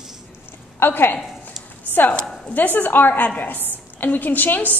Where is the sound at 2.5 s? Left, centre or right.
Left.